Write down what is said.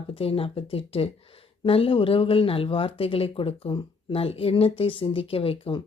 47, 48. நல்ல உறவுகள் நல்வார்த்தைகளை கொடுக்கும், நல் எண்ணத்தை சிந்திக்க வைக்கும்.